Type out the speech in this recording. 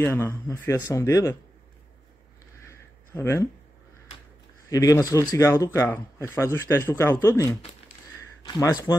Na fiação dele, tá vendo? E liga na sessão de cigarro do carro. Aí faz os testes do carro todinho. Mas quando